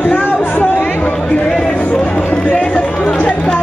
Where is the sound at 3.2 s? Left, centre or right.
Left.